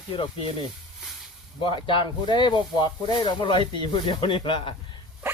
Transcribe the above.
ที่ดอกปีนี่ บ่จ้างผู้ใดบ่บอกผู้ใดเรามาลอยตีผู้เดียวนี่ล่ะ